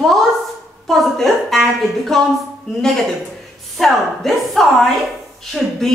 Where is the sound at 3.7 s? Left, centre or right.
Centre.